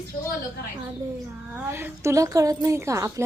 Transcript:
तुला कळत नाही का आपल्या?